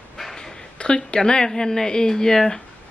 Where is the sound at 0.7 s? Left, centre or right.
Left.